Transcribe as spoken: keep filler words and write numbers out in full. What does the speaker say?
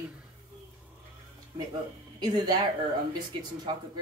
Either that or um, biscuits and chocolate.